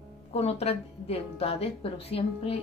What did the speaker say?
Con otras deidades, pero siempre.